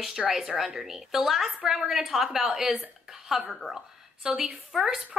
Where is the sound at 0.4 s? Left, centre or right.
Centre.